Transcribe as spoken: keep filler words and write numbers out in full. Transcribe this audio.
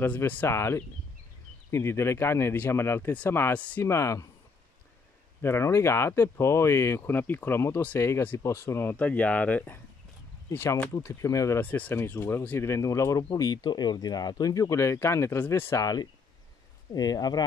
Trasversali, quindi delle canne diciamo all'altezza massima, verranno legate e poi con una piccola motosega si possono tagliare, diciamo tutte più o meno della stessa misura, così diventa un lavoro pulito e ordinato. In più quelle canne trasversali eh, avranno